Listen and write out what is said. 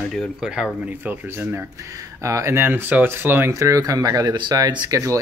To do and put however many filters in there. And then so it's flowing through, coming back out the other side. Schedule.